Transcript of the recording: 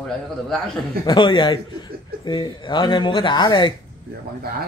Để có được lắm. Thôi vậy. Thì nay mua cái tả đi. Dạ, bằng tả.